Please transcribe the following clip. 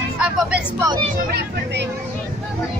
I've got a bit spot. There's nobody in front of me.